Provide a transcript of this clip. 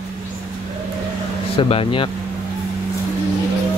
Sebanyak.